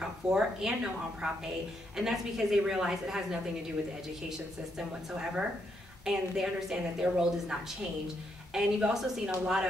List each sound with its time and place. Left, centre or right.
0.0 s a woman's voice: centre
4.7 s a woman's voice: centre
8.5 s a woman's voice: centre